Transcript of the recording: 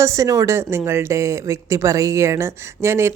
യൂണിവേഴ്സിനോട് നിങ്ങളുടെ വ്യക്തി പറയുകയാണ്, ഞാൻ